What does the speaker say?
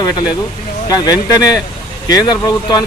పెట్టలేదు. కానీ వెంటనే కేంద్ర ప్రభుత్వానికి.